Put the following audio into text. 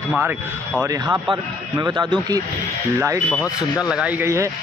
मार्ग। और यहाँ पर मैं बता दूं कि लाइट बहुत सुंदर लगाई गई है।